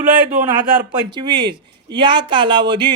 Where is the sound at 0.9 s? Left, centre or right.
Centre.